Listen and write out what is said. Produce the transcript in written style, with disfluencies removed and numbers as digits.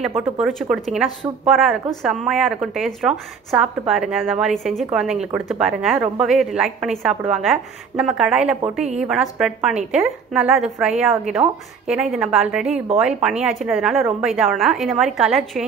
போட்டு பொரிச்சு கொடுத்தீங்கன்னா சூப்பராக இருக்கும், செம்மையாக இருக்கும் டேஸ்ட்டும். சாப்பிட்டு பாருங்கள். அந்த மாதிரி செஞ்சு குழந்தைங்களுக்கு கொடுத்து பாருங்கள், ரொம்பவே லைக் பண்ணி சாப்பிடுவாங்க. நம்ம கடாயில் போட்டு ஈவனாக ஸ்ப்ரெட் பண்ணிவிட்டு நல்லா அது ஃப்ரை ஆகிடும். ஏன்னா இது நம்ம ஆல்ரெடி பாயில் பண்ணியாச்சுன்றதுனால ரொம்ப இதாகணும். இந்த மாதிரி கலர் சேஞ்ச்.